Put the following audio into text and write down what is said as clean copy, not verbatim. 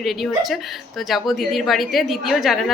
Ready হচ্ছে, তো যাবো দিদির বাড়িতে। দিদিও জানে না।